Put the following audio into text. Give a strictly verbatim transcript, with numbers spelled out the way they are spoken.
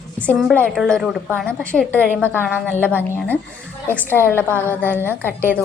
സിമ്പിളായിട്ടുള്ളൊരു ഉടുപ്പാണ്, പക്ഷേ ഇട്ട് കഴിയുമ്പോൾ കാണാൻ നല്ല ഭംഗിയാണ്. എക്സ്ട്രാ ഉള്ള ഭാഗം അതെല്ലാം കട്ട് ചെയ്ത്.